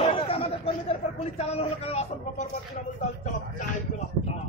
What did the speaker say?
আমাদের কর্মীদের উপর গুলি চালানো হলো কেন? অসম্ভব বর্বর তৃণমূল দল জবাব চাই, জবাব দাও।